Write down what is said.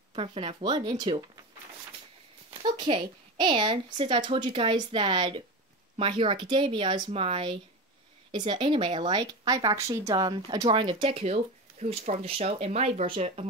From FNAF 1 and 2. Okay, and since I told you guys that My Hero Academia is an anime I like, I've actually done a drawing of Deku, who's from the show, in my version of